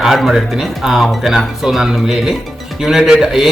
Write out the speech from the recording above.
Add ಮಾಡಿರ್ತೀನಿ, ಓಕೆನಾ? So ನಾನು ನಿಮಗೆ ಇಲ್ಲಿ ಯುನೈಟೆಡ್.